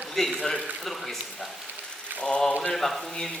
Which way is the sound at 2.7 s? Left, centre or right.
Centre.